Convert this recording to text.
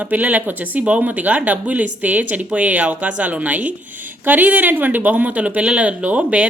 పిల్లలకు వచ్చేసి బహుమతిగా డబ్బులు ఇస్తే చెడిపోయే అవకాశాలు ఉన్నాయి. ఖరీదైనటువంటి బహుమతులు పిల్లలలో.